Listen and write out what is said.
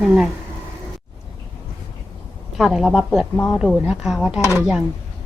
ยังไง ค่ะเดี๋ยวเรามาเปิดหม้อดูนะคะว่าได้หรือยัง